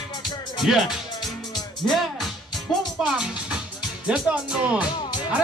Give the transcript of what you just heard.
Yeah. Yeah. Boombox. You don't know.